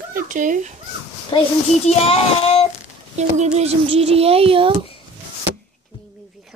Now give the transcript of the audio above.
Gonna do? Play some GTA. Yeah, we're gonna play some GTA, yo. Can you move your